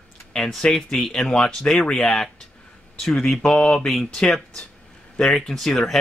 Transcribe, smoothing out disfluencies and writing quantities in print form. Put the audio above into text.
and safety and watch they react to the ball being tipped. There you can see their head.